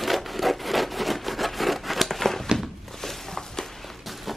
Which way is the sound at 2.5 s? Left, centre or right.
Centre.